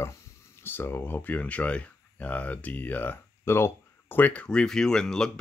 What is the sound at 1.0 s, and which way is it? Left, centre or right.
Speech, left.